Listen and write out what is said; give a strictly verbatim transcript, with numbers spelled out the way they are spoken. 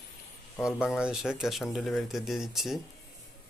All বাংলাদেশে cash on ডেলিভারিতে দিয়ে দিচ্ছি।